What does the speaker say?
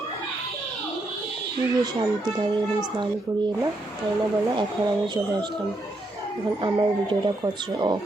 কি যে শান্তি লাগে এরকম স্নান করিয়ে না, তাই না বলো? এখন আমি চলে আসলাম, এখন আমার ভিডিওটা করছে ও।